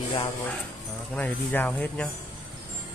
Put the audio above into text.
Đi dao thôi. Đó, cái này đi dao hết nhá.